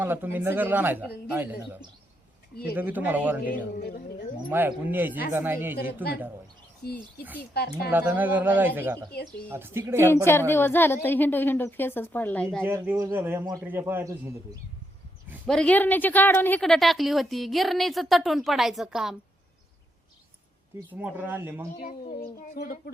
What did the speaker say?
मला तुम्ही नगरला आणायचा, आयला नगरला, तिथं बी तुम्हाला वॉरंटी देणार नाही. मग माझ्याकडून न्यायची का नाही न्यायची हे तुम्ही ठरवायची. ही किती पार म्हणलं आता नगरला जायचं का आता? आता तिकडे 3-4 दिवस झालं तर हिंडू हिंडू फेसच पडलाय दाजी. 3-4 दिवस झालं या मोटरीच्या पायातच हिंडतोय. बरं, गिरणीची काढून इकडे टाकली होती, गिरणीचं तटून पडायचं काम. तीच मोटर आणली मग. थोडं.